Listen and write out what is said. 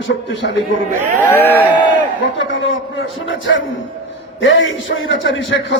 শক্তিশালী করবে। গতকালও আপনারা শুনেছেন, এই স্বৈরাচারী শেখ।